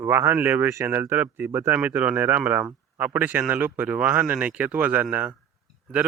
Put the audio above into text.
વાહન લેવે ચેનલ તરફથી બધા મિત્રોને રામ રામ. આપણી ચેનલ ઉપર વાહન અને ખેત ઓજારના.